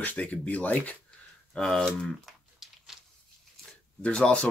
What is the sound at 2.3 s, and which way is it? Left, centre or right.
Crumpling, centre.